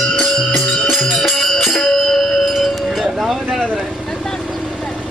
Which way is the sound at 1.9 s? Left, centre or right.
Centre.